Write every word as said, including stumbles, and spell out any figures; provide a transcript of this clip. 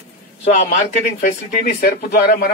So ఆ marketing ఫెసిలిటీని SERP ద్వారా మనం.